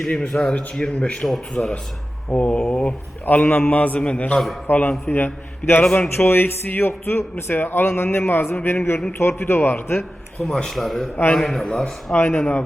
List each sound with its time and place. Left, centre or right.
0.0 s a man's voice: centre
4.6 s a man's voice: left
10.4 s speech: centre
12.1 s speech: left